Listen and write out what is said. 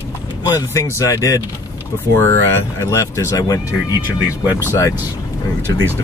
One of the things that I did before I left is I went to each of these websites, each of these.